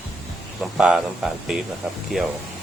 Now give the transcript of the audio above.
น้ำปลาน้ำตาลปี๊บนะครับเคี่ยว